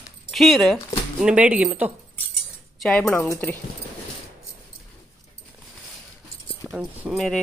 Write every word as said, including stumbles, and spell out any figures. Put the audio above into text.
खीर निबेड़ गई मैं तो, चाय बनाऊंगी तेरी। मेरे।